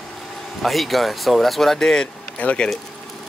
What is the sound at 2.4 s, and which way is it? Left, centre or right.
Speech, left.